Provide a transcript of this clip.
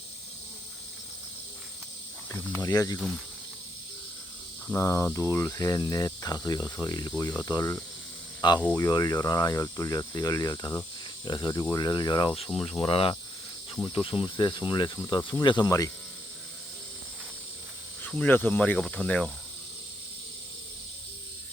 몇 마리야 지금? 하나, 둘, 셋, 넷, 다섯, 여섯, 일곱, 여덟, 아홉, 열, 11, 12, 13, 14, 15, 16, 17, 18, 19, 20, 21, 22, 23, 24, 25, 26마리. 26마리가 붙었네요.